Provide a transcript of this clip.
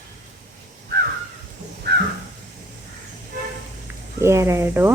ಎರಡು.